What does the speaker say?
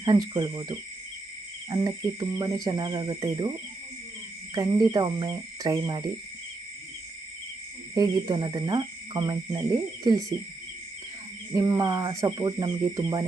ಹಂಚ್ಕೊಳ್ಬೋದು. ಅನ್ನಕ್ಕೆ ತುಂಬಾ ಚೆನ್ನಾಗಾಗುತ್ತೆ ಇದು. ಖಂಡಿತ ಒಮ್ಮೆ ಟ್ರೈ ಮಾಡಿ ಹೇಗಿತ್ತು ಅನ್ನೋದನ್ನು ಕಾಮೆಂಟ್ನಲ್ಲಿ ತಿಳಿಸಿ. ನಿಮ್ಮ ಸಪೋರ್ಟ್ ನಮಗೆ ತುಂಬಾ.